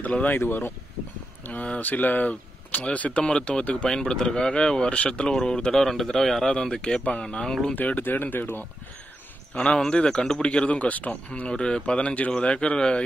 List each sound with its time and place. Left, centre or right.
0.0 s speech: left
0.4 s speech: left
1.8 s speech: left
3.3 s speech: left
5.3 s speech: centre
6.5 s speech: left
7.7 s speech: left
9.5 s speech: left
10.4 s speech: left
11.5 s speech: centre